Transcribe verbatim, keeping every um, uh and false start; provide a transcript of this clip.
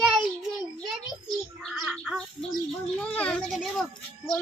দেবো।